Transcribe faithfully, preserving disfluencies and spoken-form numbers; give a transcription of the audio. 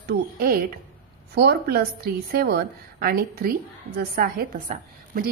Two eight four plus three seven आणि three जसा आहे तसा. म्हणजे.